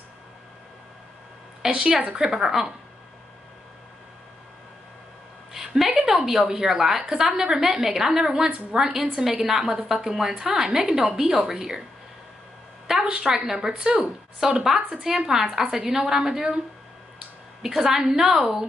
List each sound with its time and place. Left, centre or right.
1.6 s a woman's voice: centre
5.5 s a sound: centre
6.0 s a woman's voice: centre
13.0 s a woman's voice: right